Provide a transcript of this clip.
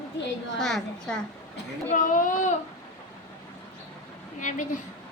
શાક શાક.